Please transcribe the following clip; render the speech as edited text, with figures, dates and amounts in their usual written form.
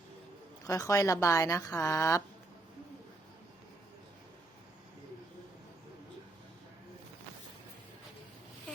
ค่อยๆระบายนะครับ